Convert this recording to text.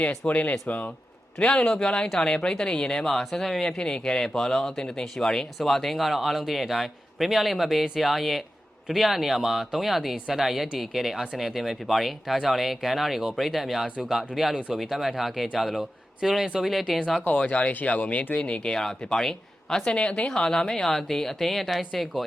Sporting Lisbon ဒုတိယလူလို့ပြောလိုက်တာနဲ့ပရိသတ်တွေရင်ထဲမှာဆွဆွမြဲမြဲဖြစ်နေခဲ့တဲ့ဘောလုံးအသင်းတစ်သင်းရှိပါတယ်။အဆိုပါအသင်းကတော့အားလုံးသိတဲ့အတိုင်း Premier League အမှတ်ပေးဇယားရဲ့ဒုတိယနေရာမှာ3ရာသီဆက်တိုက်ရပ်တည်ခဲ့တဲ့အာဆင်နယ်အသင်းပဲဖြစ်ပါတယ်။ဒါကြောင့်လည်းဂန်နာတွေကိုပရိသတ်အများစုကဒုတိယလူဆိုပြီးသတ်မှတ်ထားခဲ့ကြသလိုစီရင်ဆိုပြီးလည်းတင်စားခေါ်ကြလေးရှိတာကိုမြင်တွေ့နေခဲ့ရတာဖြစ်ပါတယ်။အာဆင်နယ်အသင်းဟာလာမယ့်ရာသီအသင်းရဲ့တိုက်စစ်ကို